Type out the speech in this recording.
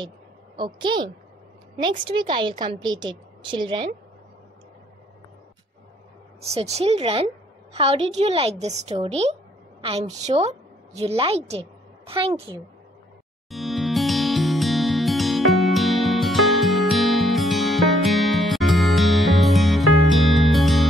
Okay. Next week I will complete it, children. So children, how did you like the story? I am sure you liked it. Thank you.